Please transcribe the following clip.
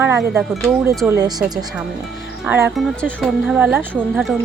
আর আগে দেখো দৌড়ে চলে এসেছে সামনে। আর এখন হচ্ছে সন্ধ্যাবেলা, সন্ধ্যা।